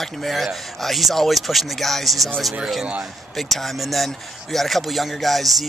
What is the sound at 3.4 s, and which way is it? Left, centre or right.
Speech, centre.